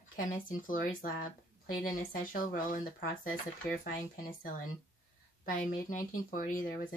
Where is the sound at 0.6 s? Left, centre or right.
Left.